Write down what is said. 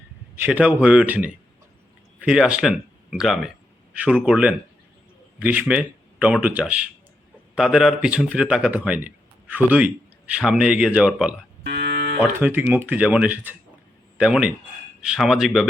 সেটাও হয়ে ওঠেনি। ফিরে আসলেন গ্রামে, শুরু করলেন গ্রীষ্মে টমেটো চাষ। তাদের আর পিছন ফিরে তাকাতে হয়নি, শুধুই সামনে এগিয়ে যাওয়ার পালা। অর্থনৈতিক মুক্তি যেমন এসেছে, তেমনই সামাজিকভাবে।